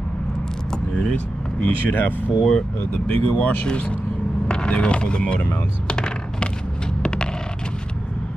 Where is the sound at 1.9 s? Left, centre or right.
Left.